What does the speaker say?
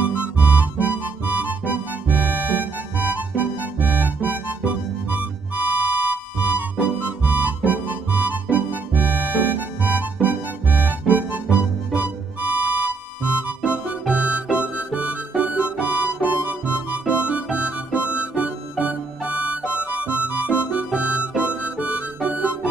(no speech)